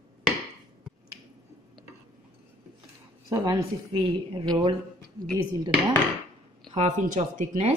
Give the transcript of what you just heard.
So once if we roll this into the half inch of thickness.